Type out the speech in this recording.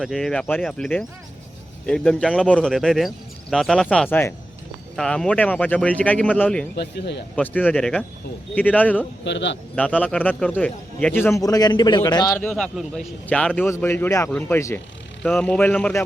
जे व्यापारी आपले ते एकदम चांगला भरोसा देत आहे ते. दाताला सहा सहा आहे. तर मोठ्या मापाच्या बैलची काय किंमत लावली? 35,000. 35,000 आहे का? हो. किती दात येतो? करदा. दाताला करदात करतोय. याची संपूर्ण गॅरंटी भेटेल का? 4 दिवस आकलून पैसे. 4 दिवस बैलजोडी आकलून पैसे. तर मोबाईल नंबर द्या.